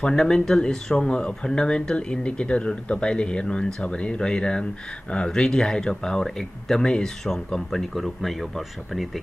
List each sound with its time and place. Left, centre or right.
0.0 s speech: centre